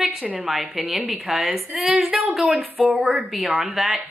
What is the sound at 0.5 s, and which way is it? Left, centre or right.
A woman's voice, centre.